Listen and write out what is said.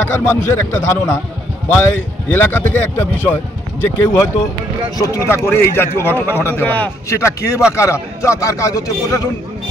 এলাকার মানুষের একটা ধারণা বা এলাকা থেকে একটা বিষয় যে কেউ হয়তো শত্রুতা করে এই জাতীয় ঘটনা ঘটাতে পারে, সেটা কে বা কারা, তার কাজ হচ্ছে প্রশাসন।